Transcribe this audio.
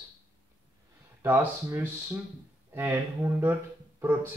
Das müssen 100%